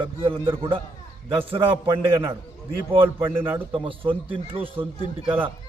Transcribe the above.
లబ్ధిదారులందరూ కూడా దసరా పండుగ నాడు, దీపావళి పండుగ నాడు తమ సొంతింట్లో సొంతింటి కల.